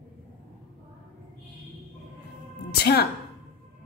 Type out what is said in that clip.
Jha.